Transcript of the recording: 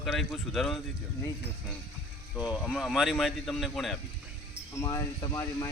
કરાવી, કોઈ સુધારો નથી થયો? નહીં થયો. તો અમારી માહિતી તમને કોણે આપી? તમારી.